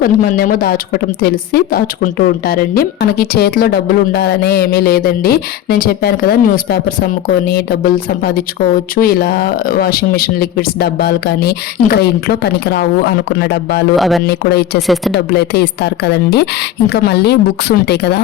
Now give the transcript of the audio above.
కొంతమంది ఏమో దాచుకోవటం తెలిసి దాచుకుంటూ ఉంటారండి. మనకి చేతిలో డబ్బులు ఉండాలనే ఏమీ లేదండి. నేను చెప్పాను కదా, న్యూస్ పేపర్స్ అమ్ముకొని డబ్బులు సంపాదించుకోవచ్చు. ఇలా washing machine liquids డబ్బాలు కానీ, ఇంకా ఇంట్లో పనికిరావు అనుకున్న డబ్బాలు అవన్నీ కూడా ఇచ్చేసేస్తే డబ్బులు అయితే ఇస్తారు కదండి. ఇంకా మళ్ళీ బుక్స్ ఉంటాయి కదా.